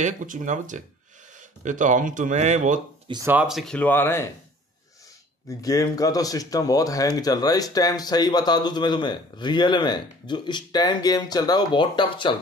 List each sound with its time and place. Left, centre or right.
0.0 s speech: right
3.1 s speech: centre
5.5 s speech: centre